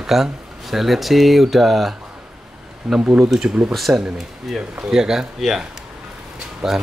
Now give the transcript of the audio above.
Kang, saya lihat sih udah 60-70% ini. Iya, betul. Iya kan? Iya. Bahan.